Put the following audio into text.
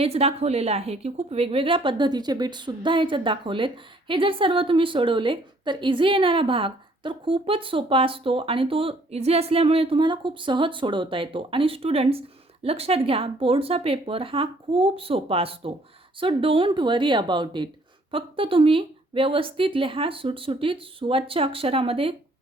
हेच दाखवलेलं आहे की खूप वेगवेगळ्या पद्धतीचे बीट्ससुद्धा ह्याच्यात दाखवलेत. हे जर सर्व तुम्ही सोडवले तर इझी येणारा भाग तर खूपच सोपा असतो आणि तो इझी असल्यामुळे तुम्हाला खूप सहज सोडवता येतो. आणि स्टुडंट्स, लक्षात घ्या, बोर्डचा पेपर हा खूप सोपा असतो. So don't worry about it. फक्त तुम्ही व्यवस्थित लिहा, सुटसुटीत, सुवाच्य अक्षरामध्ये.